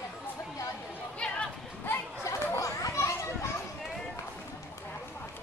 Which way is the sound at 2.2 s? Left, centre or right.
Left.